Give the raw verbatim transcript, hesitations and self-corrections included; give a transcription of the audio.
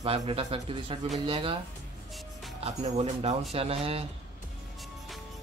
Wipe data factory reset भी मिल जाएगा। आपने वॉल्यूम डाउन से आना है।